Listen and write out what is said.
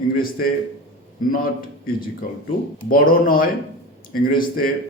ইংরেজিতে not is equal to. বড় নয়, ইংরেজিতে।